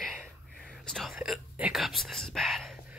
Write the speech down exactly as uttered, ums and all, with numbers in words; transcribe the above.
Still hiccups, this is bad.